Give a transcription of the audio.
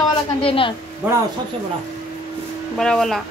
वाला कंटेनर? बड़ा, सबसे बड़ा। बड़ा वाला।